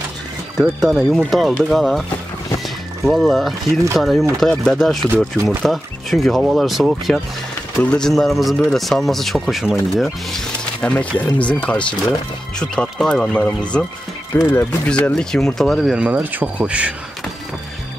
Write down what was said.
4 tane yumurta aldık ana. Valla 20 tane yumurtaya bedel şu 4 yumurta. Çünkü havalar soğukken bıldırcınlarımızın böyle salması çok hoşuma gidiyor. Emeklerimizin karşılığı şu tatlı hayvanlarımızın böyle bu güzellik yumurtaları vermeleri çok hoş.